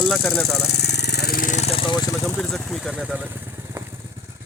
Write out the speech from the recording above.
हल्ला करण्यात आला आणि त्या प्रवाशाला गंभीर जखमी करण्यात आलं.